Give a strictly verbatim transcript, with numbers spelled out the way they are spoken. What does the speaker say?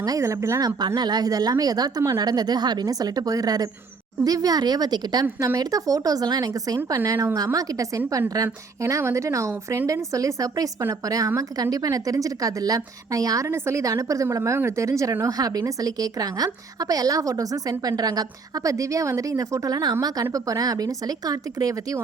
இதில் இப்படிலாம் நான் பண்ணலை, இதெல்லாமே யதார்த்தமாக நடந்தது அப்படின்னு சொல்லிட்டு போயிடுறாரு. திவ்யா ரேவதி கிட்ட, நம்ம எடுத்த ஃபோட்டோஸ் எல்லாம் எனக்கு சென்ட் பண்ண, நான் உங்கள் அம்மா கிட்ட சென்ட் பண்ணுறேன், ஏன்னா வந்துட்டு நான் உன் ஃப்ரெண்டுன்னு சொல்லி சர்ப்ரைஸ் பண்ண போகிறேன், அம்மாக்கு கண்டிப்பாக எனக்கு தெரிஞ்சிருக்காதுல்ல, நான் யாருன்னு சொல்லி இதை அனுப்புறது மூலமாக உங்களுக்கு தெரிஞ்சிடணும் அப்படின்னு சொல்லி கேட்குறாங்க. அப்போ எல்லா ஃபோட்டோஸும் சென்ட் பண்ணுறாங்க. அப்போ திவ்யா வந்துட்டு இந்த ஃபோட்டோலாம் நான் அம்மாவுக்கு அனுப்ப போகிறேன் அப்படின்னு சொல்லி கார்த்திக் ரேவதி.